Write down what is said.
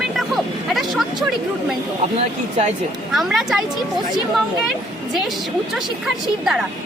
হোক, একটা স্বচ্ছ রিক্রুটমেন্ট হোক। আপনারা কি চাইছেন? আমরা চাইছি পশ্চিমবঙ্গের যে উচ্চশিক্ষার শিরদাঁড়া।